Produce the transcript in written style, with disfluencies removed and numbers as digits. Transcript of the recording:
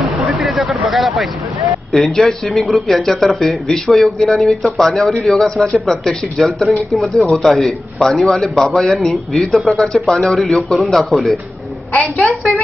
कुणीतरी याच्याकडे बघायला पाहिजे. Enjoy swimming group यांच्यातर्फे विश्व योग दिनानिमित्त पाण्यावरील योगासनाचे प्रात्यक्षिक जलतरंगिणीमध्ये होत आहे. पाणीवाले बाबा यांनी विविध प्रकारचे पाण्यावरील योग करून दाखवले. Enjoy swimming.